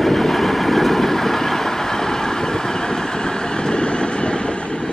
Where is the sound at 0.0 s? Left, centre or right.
Centre; by 4.8 s left.